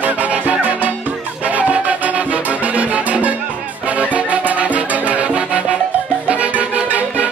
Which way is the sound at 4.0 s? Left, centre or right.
Right.